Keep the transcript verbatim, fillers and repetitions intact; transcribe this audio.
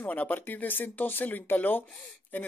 Bueno, a partir de ese entonces lo instaló en